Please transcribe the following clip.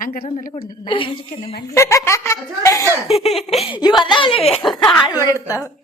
ಹಂಗಾರ ಕೊಡು, ನಾನು ಅಂಜಿಕೆ ನಿಮ್ಮ ಮನೆ. ಇವ್ ಅದಾವಲ್ಲ, ಹಾಳು ಮಾಡಿರ್ತಾವ.